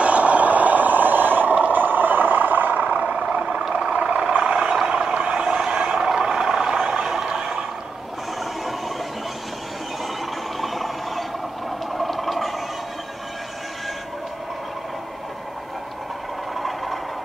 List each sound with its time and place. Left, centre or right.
0.0 s vehicle: right
3.2 s vehicle: centre
3.8 s vehicle: right
10.6 s a sound: centre
16.5 s vehicle: centre